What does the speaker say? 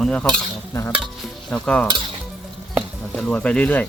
เนื้อขาวๆนะครับ แล้วก็ เราจะโรยไปเรื่อยๆ